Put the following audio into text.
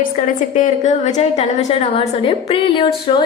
கிடைச்சிக்கிட்டே இருக்கு. Vijay television அவார்ட்ஸோடைய ப்ரீலியூட் show.